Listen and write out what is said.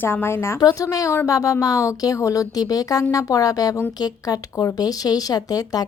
জামাই না। প্রথমে ওর বাবা মা ওকে হলুদ দিবে, কাংনা পরাবে এবং কেক কাট করবে। সেই সাথে।